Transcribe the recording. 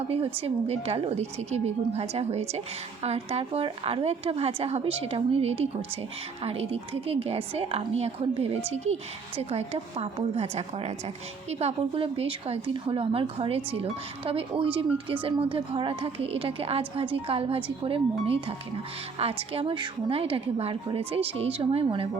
হবে হচ্ছে মুগের ডাল, ওদিক থেকে বেগুন ভাজা হয়েছে, আর তারপর আরও একটা ভাজা হবে, সেটা উনি রেডি করছে। আর এদিক থেকে গ্যাসে আমি এখন ভেবেছি কি যে কয়েকটা পাঁপড় ভাজা করা যাক। এই পাঁপড়গুলো বেশ কয়েকদিন হলো আমার ঘরে ছিল, তবে ওই যে মিটকেসের মধ্যে ভরা থাকে, এটাকে আজ ভাজি কাল ভাজি করে মনেই থাকে না। আজকে আমার সোনা এটাকে বার করেছে, সেই সময় মনে পড়।